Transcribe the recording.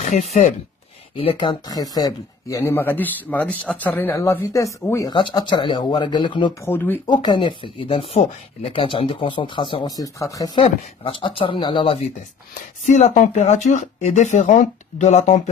Très faible. الا كانت très faible يعني ما غاديش تأثر لينا على la vitesse. Oui، غتاثر عليها. هو راه قال لك ne produit aucun effet، إذا faux. الا كانت عندي concentration en substrat très faible غتاثر لنا على la vitesse. Si la température est différente de la.